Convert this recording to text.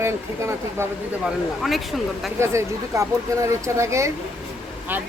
ঠিকানা ঠিকভাবে দিতে পারেন না। অনেক সুন্দর দেখেন। ঠিক আছে, যদি কাপড় কেনার ইচ্ছা থাকে।